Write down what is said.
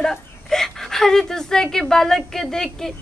अरे दूसरा के बालक के देख के।